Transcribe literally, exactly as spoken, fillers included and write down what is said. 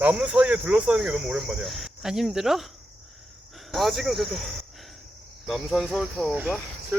나무 사이에 둘러싸이는 게 너무 오랜만이야. 안 힘들어? 아직은 그래도 남산 서울타워가.